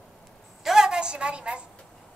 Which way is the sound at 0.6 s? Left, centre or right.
Centre.